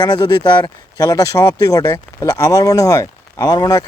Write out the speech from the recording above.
এখানে যদি তার খেলাটা সমাপ্তি ঘটে, তাহলে আমার মনে হয়।